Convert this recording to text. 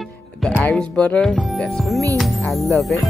The Irish butter, that's for me. I love it.